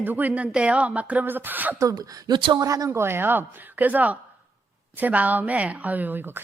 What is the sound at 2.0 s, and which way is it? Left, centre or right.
Speech, right.